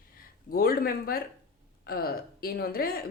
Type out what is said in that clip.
gold member ಏನು ಅಂದರೆ,